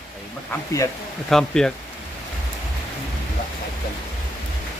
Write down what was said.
ไอ้มะขามเปียก มะขามเปียก ละใส่กัน